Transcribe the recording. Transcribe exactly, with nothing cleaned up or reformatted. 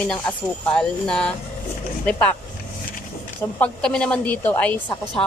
Ng asukal na repack. So pag kami naman dito ay sako-sako.